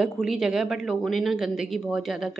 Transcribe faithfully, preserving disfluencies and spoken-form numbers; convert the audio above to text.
खुली जगह है, बट लोगों ने ना गंदगी बहुत ज़्यादा।